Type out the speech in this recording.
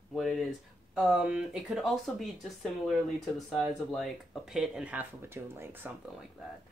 What it is. It could also be just similarly to the size of like a pit and half of a Toon Link, something like that.